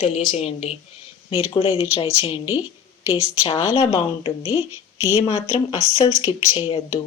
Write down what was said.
తెలియజేయండి. మీరు కూడా ఇది ట్రై చేయండి, టేస్ట్ చాలా బాగుంటుంది. గీ మాత్రం అస్సలు స్కిప్ చేయొద్దు.